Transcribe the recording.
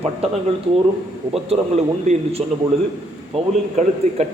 பட்டணங்கள் தோறும் உபத்திரவங்கள் உண்டு என்று சொன்ன பொழுது பவுலின் கழுத்தை.